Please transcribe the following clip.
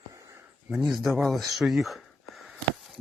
Мені здавалось, що їх.